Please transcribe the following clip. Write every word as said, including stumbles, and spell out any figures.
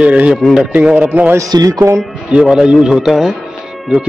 ये रही अपनी डक्टिंग और अपना भाई सिलिकॉन ये वाला यूज होता है जो कि।